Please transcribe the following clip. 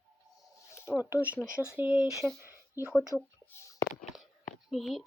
О, точно, сейчас я ще і хочу.